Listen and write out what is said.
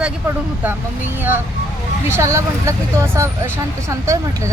जागी पडून होता. मग मी विशालला म्हटलं की तो असा शांत शांत आहे म्हटलं.